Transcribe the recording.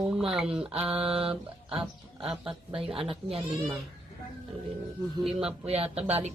Ma'am, apat ba yung anak niya? Lima. Lima po yata. Balik.